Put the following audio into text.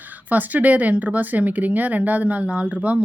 First day ரூ. 2 சேமிக்கிறீங்க, ரெண்டாவது நாள் ரூ. 4.